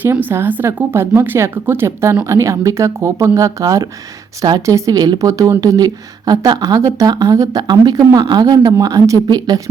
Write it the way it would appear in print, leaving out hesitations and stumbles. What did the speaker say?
విషయం సహస్రకు పద్మాక్షి అక్కకు చెప్తాను అని అంబిక కోపంగా కారు స్టార్ట్ చేసి వెళ్ళిపోతూ ఉంటుంది. అత్త ఆగత్త ఆగత్త, అంబికమ్మ ఆగండమ్మ అని చెప్పి లక్ష్మి.